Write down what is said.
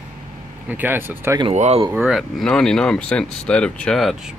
Okay, so it's taken a while, but we're at 99% state of charge.